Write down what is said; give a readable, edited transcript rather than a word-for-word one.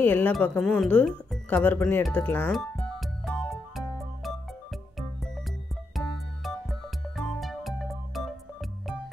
எல்லா பக்கமும் வந்து கவர் பண்ணி எடுத்துக்கலாம்.